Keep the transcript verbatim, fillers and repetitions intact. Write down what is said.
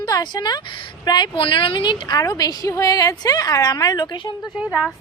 আসে না, প্রায় পনেরো মিনিট আরও বেশি হয়ে গেছে। আর আমার লোকেশন তো সেই রাস্তা।